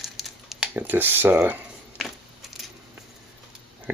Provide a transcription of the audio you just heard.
Got this.